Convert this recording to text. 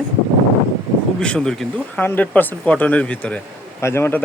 খুবই সুন্দর কিন্তু, 100% কটনের ভিতরে। পায়জামাটা।